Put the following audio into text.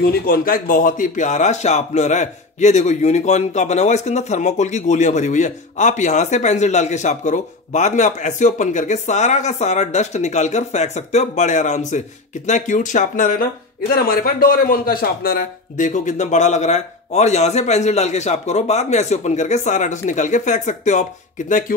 Unicorn का एक बहुत ही प्यारा शार्पनर है। ये देखो यूनिकॉर्न का बना हुआ, इसके अंदर थर्माकोल की गोलियां भरी हुई है। आप यहां से पेंसिल डाल के शार्प करो, बाद में आप ऐसे ओपन करके सारा का सारा डस्ट निकाल कर फेंक सकते हो बड़े आराम से। कितना क्यूट शार्पनर है ना। इधर हमारे पास डोरेमोन का शार्पनर है, देखो कितना बड़ा लग रहा है। और यहां से पेंसिल डाल के शार्प करो, बाद में ऐसे ओपन करके सारा डस्ट निकाल के फेंक सकते हो आप। कितना क्यूट।